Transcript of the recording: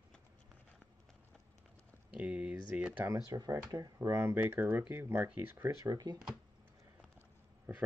Isaiah Thomas refractor. Ron Baker rookie. Marquese Chriss rookie.